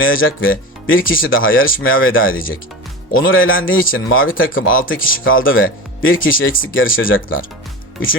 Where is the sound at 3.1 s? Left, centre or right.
Left.